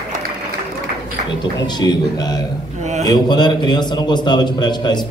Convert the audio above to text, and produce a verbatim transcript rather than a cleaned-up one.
Eu tô contigo, cara. Eu, quando era criança, não gostava de praticar esporte.